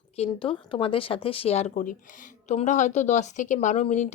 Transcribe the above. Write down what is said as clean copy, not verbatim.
কিন্তু তোমাদের সাথে শেয়ার করি। তোমরা হয়তো 10 থেকে 12 মিনিট।